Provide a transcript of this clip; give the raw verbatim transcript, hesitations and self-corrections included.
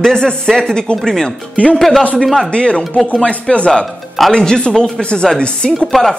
dezessete de comprimento e um pedaço de madeira um pouco mais pesado. Além disso, vamos precisar de cinco parafusos.